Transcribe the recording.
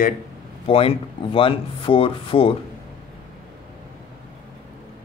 Get 0.144.